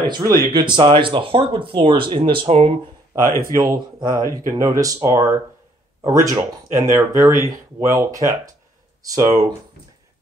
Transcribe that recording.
It's really a good size. The hardwood floors in this home, if you can notice, are original and they're very well kept. So.